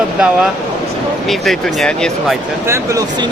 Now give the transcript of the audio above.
Oddała. Mi w tu nie, nie słuchajcie. Temple of Sin.